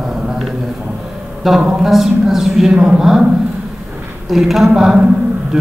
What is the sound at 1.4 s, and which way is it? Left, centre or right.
A woman's voice, centre.